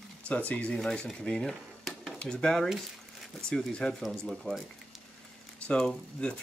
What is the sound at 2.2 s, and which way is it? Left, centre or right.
Speech, centre.